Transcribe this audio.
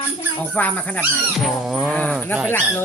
ของฟาร์มมาขนาดไหน อ๋อ นั่นเป็นหลักเลย